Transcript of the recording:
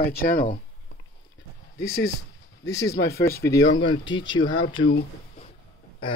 My channel. This is my first video. I'm going to teach you how to